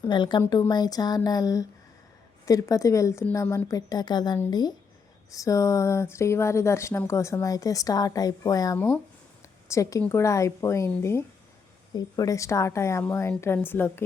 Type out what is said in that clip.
Welcome to my channel. Tirupati వెళ్తున్నామని పెట్టా కదండి. సో శ్రీవారి దర్శనం కోసం అయితే స్టార్ట్ అయిపోయాము. చెక్కింగ్ కూడా అయిపోయింది. ఇప్పుడే స్టార్ట్ అయ్యాము ఎంట్రన్స్లోకి.